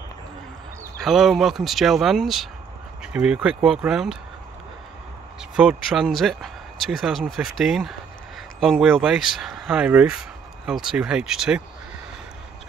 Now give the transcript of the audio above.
Hello and welcome to JL Vans. Just give you a quick walk round. It's Ford Transit 2015, long wheelbase, high roof, L2H2. It's